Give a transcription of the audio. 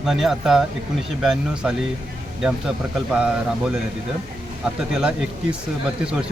आणि आता 1992 साली डॅमचा प्रकल्प राबवलेला आहे तिथं. आता त्याला 31-32 वर्ष.